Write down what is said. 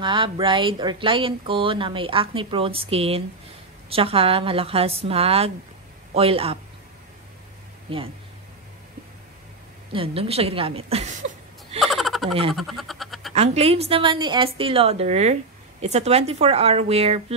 Bride or client ko na may acne prone skin tsaka malakas mag oil up. Yan. Yun, doon ko siya ginagamit. Ayan. Ang claims naman ni Estee Lauder, it's a 24-hour wear.